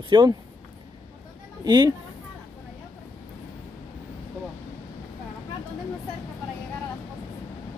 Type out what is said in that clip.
Y Para bajar, ¿dónde es más cerca para llegar a las cosas?